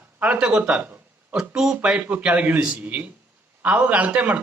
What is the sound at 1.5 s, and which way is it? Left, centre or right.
A man's voice, centre.